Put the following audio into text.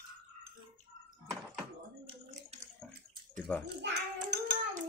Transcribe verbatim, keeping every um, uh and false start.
Tuyệt vời.